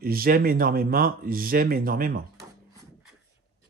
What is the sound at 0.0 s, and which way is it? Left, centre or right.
Speech, right.